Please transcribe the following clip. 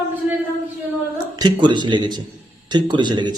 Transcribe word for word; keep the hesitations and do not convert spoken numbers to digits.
পিছনে রেখে দাও কিছু জন্য বলো তো? ঠিক করেছি লেগেছে, ঠিক করেছি লেগেছে।